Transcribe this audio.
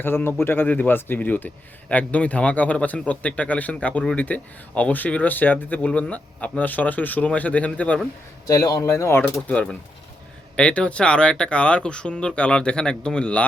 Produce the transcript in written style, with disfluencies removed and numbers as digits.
1090 টাকা দিয়ে দিব আজকের ভিডিওতে। একদমই ধামাকা অফার পাচ্ছেন প্রত্যেকটা কালেকশন কাপড় ভিডিওতে। অবশ্যই ভিডিওটা শেয়ার দিতে বলবেন না, আপনারা সরাসরি শোরুমে এসে দেখে নিতে পারবেন, চাইলে অনলাইনেও অর্ডার করতে পারবেন। এটা হচ্ছে আরও একটা কালার, খুব সুন্দর কালার দেখেন, একদমই।